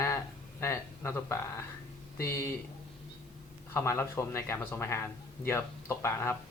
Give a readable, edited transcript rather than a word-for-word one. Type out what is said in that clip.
และนักตกปลา ตี้เข้ามารับชมในก๋านผสมอาหารเหยื่อตกปลานะครับ